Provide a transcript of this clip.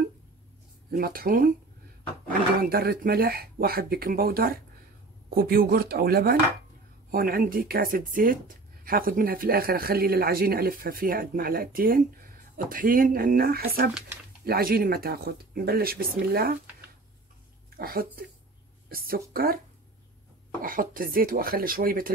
المطحون، وعندي هون ذرة ملح، واحد baking powder، كوب يوغورت أو لبن. هون عندي كاسة زيت هاخد منها في الآخر اخلي للعجينة ألفها فيها قد معلقتين طحين عنا حسب العجينة ما تاخد. نبلش بسم الله. أحط السكر، أحط الزيت واخلي شوي مثل.